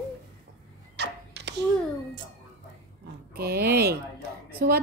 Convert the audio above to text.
Blue. Okay. So what